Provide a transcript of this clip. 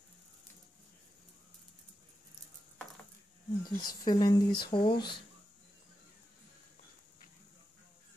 And just fill in these holes.